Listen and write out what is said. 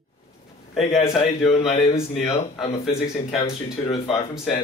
Hey guys, how you doing? My name is Neil. I'm a physics and chemistry tutor with Farfrompsanders.